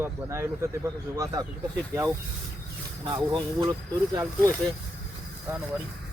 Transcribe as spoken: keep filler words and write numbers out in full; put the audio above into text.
બનાવેલું છે તે પાછું જોવા તો આપી તો શેઠ આવું અને આવું હું બોલો તો થોડું ચાલતું હશે. કાન વળી.